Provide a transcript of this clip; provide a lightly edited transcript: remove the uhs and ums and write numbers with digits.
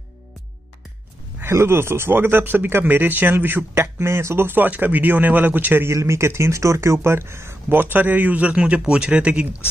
Hello दोस्तों, स्वागत है आप सभी का मेरे इस चैनल विशु टेक में। सो दोस्तों, आज का वीडियो होने वाला कुछ है Realme के थीम स्टोर के ऊपर। बहुत सारे यूजर्स मुझे पूछ रहे थे कि